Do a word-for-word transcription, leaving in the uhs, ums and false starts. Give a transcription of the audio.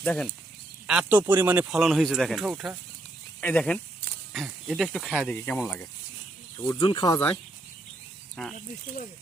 দেখেন এত পরিমাণে ফলন হয়েছে, দেখেন। উঠা। এই দেখেন, এটা একটু খায় দেখি কেমন লাগে। অর্জুন খাওয়া যায়। হ্যাঁ।